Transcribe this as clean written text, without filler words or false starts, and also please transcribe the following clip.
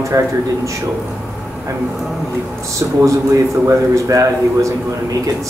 Contractor didn't show. Supposedly if the weather was bad, he wasn't going to make it.